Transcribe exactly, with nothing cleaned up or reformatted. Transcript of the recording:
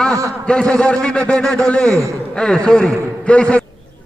जैसे गर्मी में बेना डोले, ए सॉरी, जैसे।